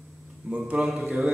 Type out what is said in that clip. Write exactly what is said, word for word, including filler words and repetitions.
Muy pronto quiero.